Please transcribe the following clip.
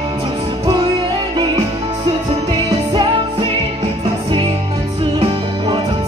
就是不愿意失去你的消息，你相信那是我。